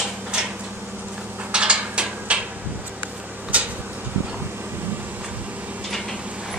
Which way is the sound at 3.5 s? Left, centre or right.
Right.